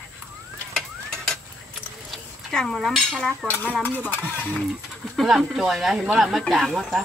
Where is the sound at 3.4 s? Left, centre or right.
Left.